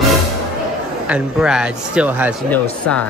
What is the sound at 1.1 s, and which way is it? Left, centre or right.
Speech, centre.